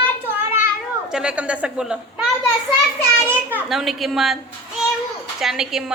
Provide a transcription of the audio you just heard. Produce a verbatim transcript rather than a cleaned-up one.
ચોરાણું. ચલો, એકમ દશક બોલો. નવ દશક ચાર એકમ. નવની કિંમત? નેવું. ચારની કિંમત?